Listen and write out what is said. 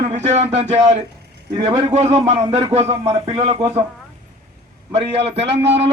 విజయవంతం చేయాలి. ఇది ఎవరి కోసం? మన అందరి కోసం, మన పిల్లల కోసం. మరి ఇవాళ తెలంగాణలో.